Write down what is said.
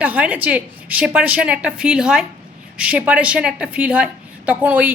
হয় না যে সেপারেশন একটা ফিল হয়, সেপারেশন একটা ফিল হয়, তখন ওই।